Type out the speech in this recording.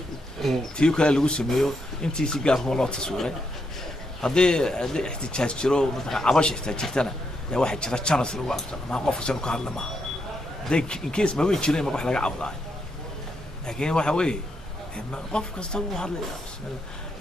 Tii kale lagu sameeyo intiisi gaarkuwa loo taswiiray. Haddii ixtijaaj jiro, mataqaa cabash ixtijaaj jirtana, dee waxaa jira channels lagu cabsado, maha qof kasta inuu ka hadla maaha. Hadday in case mabay jirin marka wax laga cawdaayo, laakiin waxa weeye qof kasta wuu hadlaya, bismillah.